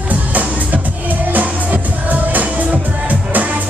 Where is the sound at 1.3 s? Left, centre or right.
Right.